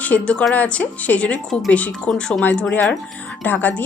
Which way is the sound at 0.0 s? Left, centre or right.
Centre.